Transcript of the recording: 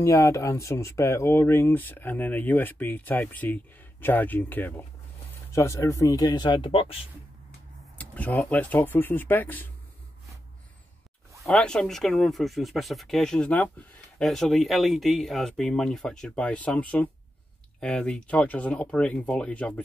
Lanyard and some spare O-rings, and then a USB Type-C charging cable. So that's everything you get inside the box. So let's talk through some specs. Alright, so I'm just going to run through some specifications now. So the LED has been manufactured by Samsung. The torch has an operating voltage of